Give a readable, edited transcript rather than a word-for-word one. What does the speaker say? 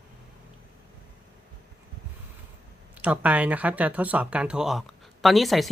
ต่อไปนะครับจะทดสอบการโทรออก ตอนนี้ใส่